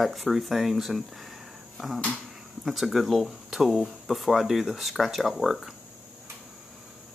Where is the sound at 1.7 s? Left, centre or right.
Centre.